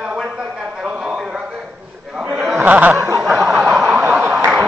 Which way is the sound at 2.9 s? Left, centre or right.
Right.